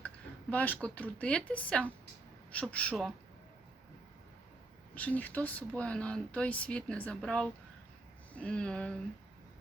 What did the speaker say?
Важко трудитися, щоб що? Що ніхто з собою на той світ не забрав.